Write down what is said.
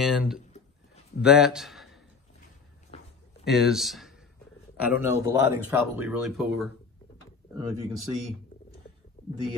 And that is, I don't know, the lighting's probably really poor. I don't know if you can see the